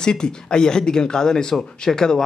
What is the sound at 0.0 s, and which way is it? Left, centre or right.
Speech, centre.